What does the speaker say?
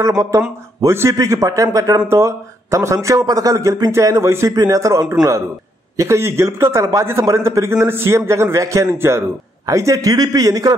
మొత్తం వైసీపీకి పట్టం కట్టడంతో తమ సంక్షేమ పథకాలు గెలిపించాయని వైసీపీ నేతలు అంటున్నారు. ఇక ఈ గెలుపుతో తన బాధ్యత మరింత పెరిగిందని సీఎం జగన్ వ్యాఖ్యానించారు. అయితే టీడీపీ ఎన్నికల